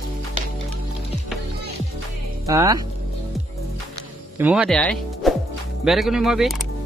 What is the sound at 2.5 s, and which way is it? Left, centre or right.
Speech, centre.